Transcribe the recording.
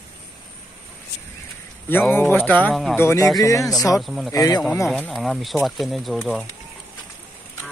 Ia obosta Donegre South area ong·amo. Anga mesokatgen joljol.